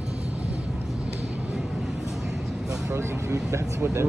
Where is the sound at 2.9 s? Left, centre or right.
Right.